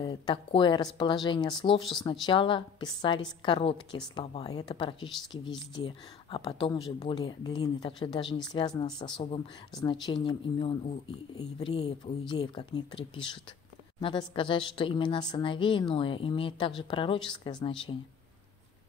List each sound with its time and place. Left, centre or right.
0.0 s speech: centre